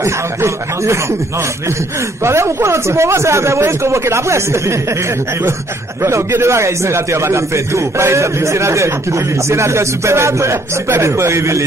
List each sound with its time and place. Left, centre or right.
0.0 s speech: right
2.2 s speech: right
6.0 s speech: right